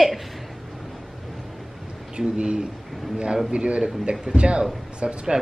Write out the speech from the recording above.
যদি তুমি আরো ভিডিও এরকম দেখতে চাও, সাবস্ক্রাইব।